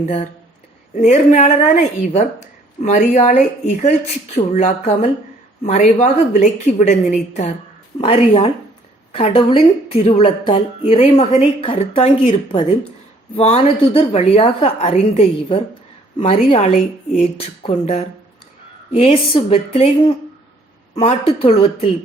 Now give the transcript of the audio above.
நேர்மையாளரான இவர் மரியாளை இகழ்ச்சிக்கு உள்ளாக்காமல் மறைவாக விலக்கிவிட நினைத்தார். மரியாள் கடவுளின் திருவுளத்தால் இறைமகனை கருத்தாங்கி இருப்பது வானதூதர் வழியாக அறிந்த இவர் மரியாளை ஏற்றுக்கொண்டார். இயேசு பெத்லகேம் மாட்டுத் தொழுவத்தில்.